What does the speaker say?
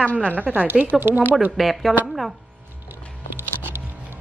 5 là nó cái thời tiết nó cũng không có được đẹp cho lắm đâu.